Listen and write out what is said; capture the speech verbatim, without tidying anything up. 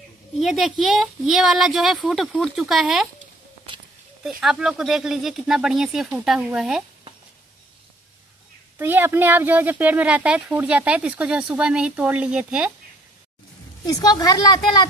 ये देखिए ये वाला जो है फूट फूट चुका है। तो आप लोग को देख लीजिए कितना बढ़िया से ये फूटा हुआ है। तो ये अपने आप जो है जब पेड़ में रहता है तो फूट जाता है। तो इसको जो है सुबह में ही तोड़ लिए थे। इसको घर लाते लाते।